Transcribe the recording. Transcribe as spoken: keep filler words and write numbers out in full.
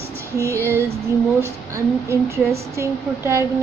He is the most uninteresting protagonist.